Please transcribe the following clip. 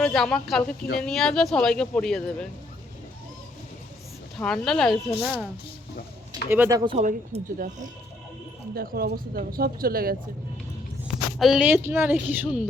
জামা কালকে কিনে নিয়ে আসবে, সবাইকে পরিয়ে দেবে। ঠান্ডা লাগছে না? এবার দেখো সবাইকে খুঁজছে, দেখো দেখো অবস্থা দেখো, সব চলে গেছে। আর লেজ না রে কি সুন্দর।